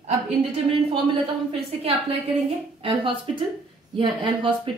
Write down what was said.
अब indeterminate formula तो हम फिर से क्या अप्लाई करेंगे, एल हॉस्पिटल। यहाँ एल।